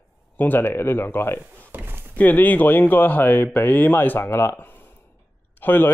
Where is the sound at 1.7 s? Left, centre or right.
Right.